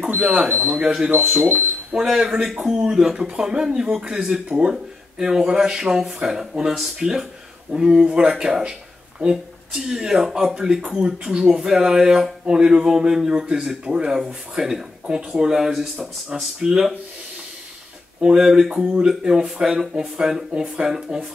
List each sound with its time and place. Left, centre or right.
0.1 s speech: right
2.0 s speech: centre
18.2 s speech: centre
19.9 s speech: right